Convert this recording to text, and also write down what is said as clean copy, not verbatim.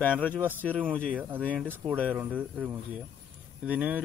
Spanner വെച്ച് first remove ചെയ്യുക, അത് കഴിഞ്ഞിട്ട് സ്ക്രൂ ഡ്രൈവർ കൊണ്ട് റിമൂവ് ചെയ്യുക. ഇതിന്.